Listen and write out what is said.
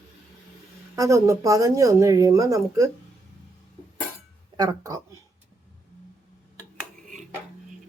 അതൊന്ന് പതഞ്ഞ് വന്നു കഴിയുമ്പോൾ നമുക്ക് ഇറക്കാം.